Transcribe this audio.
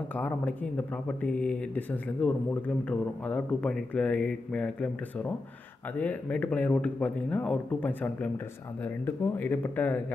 காரமடைக்கு இந்த ப்ராப்பர்ட்டி டிஸ்டன்ஸ்லேருந்து ஒரு 3 கிலோமீட்டர் வரும். அதாவது 2.8 கிலோமீட்டர்ஸ் வரும். அதே மேட்டுப்பாளையம் ரோட்டுக்கு பார்த்தீங்கன்னா ஒரு 2.7 கிலோமீட்டர்ஸ். அந்த ரெண்டுக்கும் இடைப்பட்ட.